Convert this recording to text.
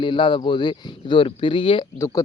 இல்லாத போது இது ஒரு பெரிய துக்க.